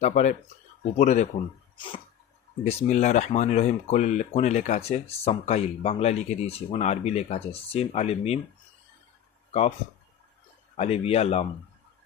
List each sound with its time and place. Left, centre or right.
0.0 s speech: left
2.6 s speech: left
9.5 s speech: left
10.8 s speech: left